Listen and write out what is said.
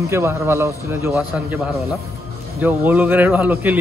के बाहर वाला हॉस्टल है, जो वासान के बाहर वाला, जो वोल्गोग्राड वालों के लिए।